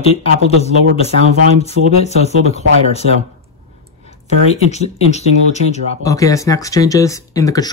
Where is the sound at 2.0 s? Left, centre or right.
Left.